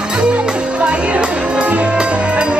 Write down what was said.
By you.